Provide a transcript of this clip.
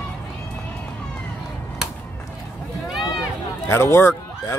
That'll work.